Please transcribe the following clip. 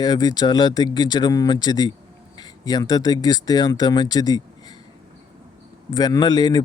అవి చాలా తగ్గించడం మంచిది. ఎంత తగ్గిస్తే అంత మంచిది. వెన్న లేని.